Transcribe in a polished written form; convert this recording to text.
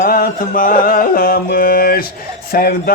Atmamış. Sevda.